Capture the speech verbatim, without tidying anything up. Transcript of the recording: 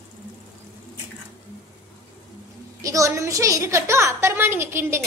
இது ஒரு நிமிஷம் இருக்கட்டும், அப்புறமா நீங்க கிண்டுங்க.